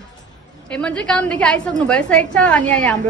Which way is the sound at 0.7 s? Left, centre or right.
Centre.